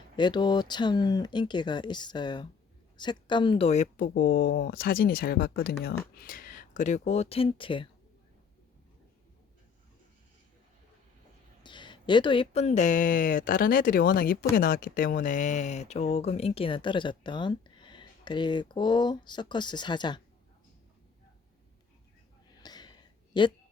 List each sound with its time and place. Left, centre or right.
0.2 s speech: centre
11.6 s speech: centre
22.6 s a sound: centre
23.3 s speech: centre